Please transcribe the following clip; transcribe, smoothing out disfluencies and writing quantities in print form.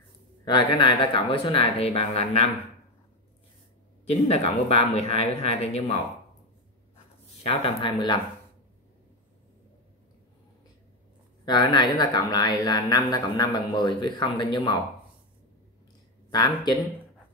Rồi cái này ta cộng với số này thì bằng là 5. 9 ta cộng với 3 12 với 2 ta nhớ 1. 625. Rồi cái này chúng ta cộng lại là 5 ta cộng 5 bằng 10 với 0 ta nhớ 1. 8 9.